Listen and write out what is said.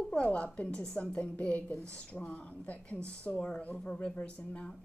Grow up into something big and strong that can soar over rivers and mountains.